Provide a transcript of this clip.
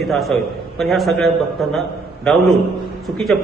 तिथं असावे, पण ह्या सगळ्या भक्तांना डावलून चुकीच्या.